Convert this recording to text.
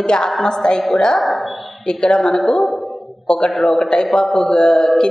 ఆత్మస్థాయి కూడా ఇక్కడ మనకు ఒక టైప్ ఆఫ్.